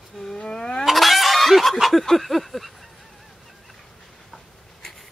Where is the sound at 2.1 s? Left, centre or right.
Centre.